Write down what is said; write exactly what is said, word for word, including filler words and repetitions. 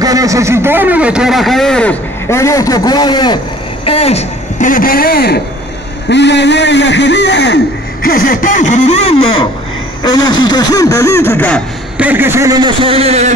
Que necesitamos los trabajadores en este cuadro es preparar una huelga general que se está escribiendo en la situación política, porque salen los obreros.